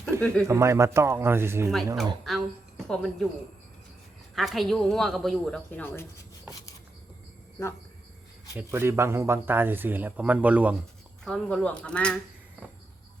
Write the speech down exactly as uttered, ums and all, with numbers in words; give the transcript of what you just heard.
เอาไม้มาตอกเอาซื่อๆ ไม่ เนาะ ตอกเอาพอมันอยู่ หากใครอยู่งัวก็บ่อยู่ดอกพี่น้องเอ้ย เนาะ เฮ็ดพอดีบังหูบังตาซื่อๆแหละเพราะมันบ่ลวง เพราะมันบ่หลวงเข้ามา